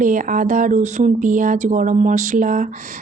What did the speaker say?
আদা, রসুন, পেঁয়াজ, গরম মশলা।